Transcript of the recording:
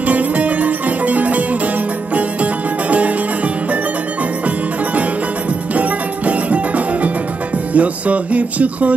Ya sahip çıkacak.